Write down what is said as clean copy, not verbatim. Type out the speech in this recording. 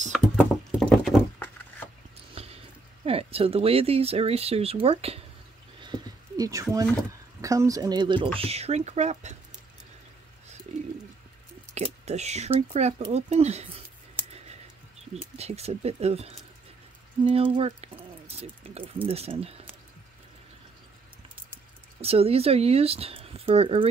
Alright, so the way these erasers work, each one comes in a little shrink wrap. So you get the shrink wrap open. It takes a bit of nail work. Let's see if we can go from this end. So these are used for